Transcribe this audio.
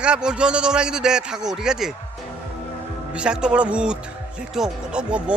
পর্যন্ত তোমরা কিন্তু থাকো, ঠিক আছে? বিষাক্ত বড় ভূত দেখছো কত।